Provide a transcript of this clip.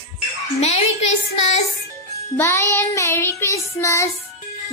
Merry Christmas. Bye and Merry Christmas.